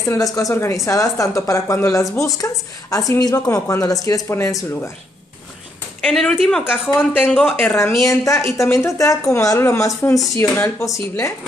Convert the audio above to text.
Tener las cosas organizadas tanto para cuando las buscas, así mismo como cuando las quieres poner en su lugar. En el último cajón tengo herramienta y también traté de acomodarlo lo más funcional posible.